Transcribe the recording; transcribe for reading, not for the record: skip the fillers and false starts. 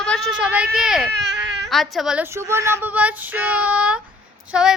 নববর্ষ সবাইকে। আচ্ছা বলো, শুভ নববর্ষ সবাই।